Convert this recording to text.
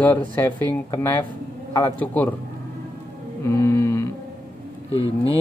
Shaving knife, alat cukur. Ini.